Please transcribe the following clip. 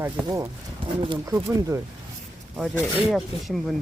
가지고 오늘은 그분들 어제 예약 주신 분.